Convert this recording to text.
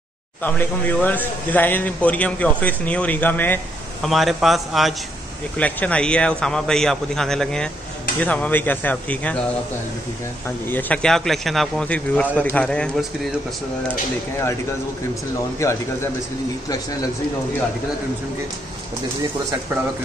अस्सलाम viewers, designers emporium के office new Riga में हमारे पास आज एक कलेक्शन आई है। उसामा भाई आपको दिखाने लगे हैं। ये उसामा भाई कैसे हैं आप? ठीक हैं? ठीक है। हाँ जी। अच्छा, क्या कलेक्शन आप कौन सी व्यूअर्स को दिखा रहे हैं? व्यूअर्स के लिए जो कस्टमर लेके आए आर्टिकल्स, वो क्रिम्सन लॉन के आर्टिकल्स हैं। बेसिकली ये कलेक्शन है, लग्जरी लॉन के आर्टिकल है क्रिम्सन के। और जैसे ये पूरा सेट पड़ा हुआ है।